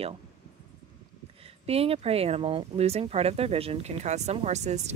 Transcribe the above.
Being a prey animal, losing part of their vision can cause some horses to